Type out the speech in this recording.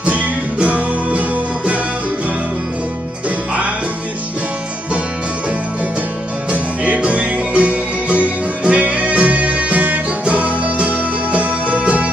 You know how much I miss you. If we would ever part.